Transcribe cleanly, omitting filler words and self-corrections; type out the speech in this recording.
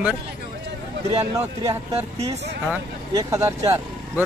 Number? 937330 1004.